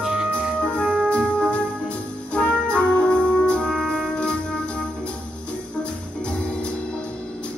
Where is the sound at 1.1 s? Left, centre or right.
Left.